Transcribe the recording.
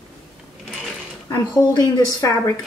I'm holding this fabric